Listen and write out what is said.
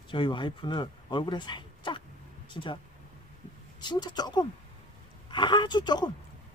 저희 와이프는 얼굴에 살짝, 진짜 진짜 조금, 아주 조금.